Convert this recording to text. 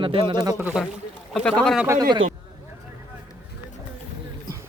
না, দেন না, দেন, অপেক্ষা করেন, অপেক্ষা করেন, অপেক্ষা করেন।